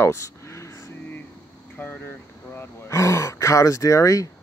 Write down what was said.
House? UC Carter Broadway. Carter's Dairy?